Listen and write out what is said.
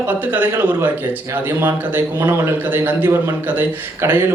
10 கதைகளை உருவாக்கியாச்சுங்க. அதியமான் கதை, குமணவள்ளல் கதை, நந்திவர்மன் கதை, கடையேழு.